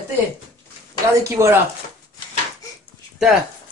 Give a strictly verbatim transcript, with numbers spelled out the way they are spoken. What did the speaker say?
Regardez qui voilà. Putain.